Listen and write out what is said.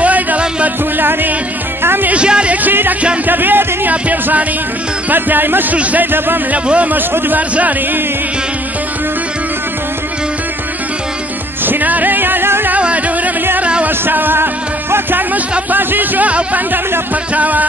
بۆی دەڵم بە تولانی، ئەم ژارێکی دەکەم دەبێ دنیا پێبزانی، بە دایمە سوژدەی دەبەم لە بۆ مەسعود بارزانی. چنارەیە لەولاوە دوورم لێ ڕاوەستاوە، بۆ کاک مستەفا زیزۆ ئەو پەندەم لە پەرتاوە.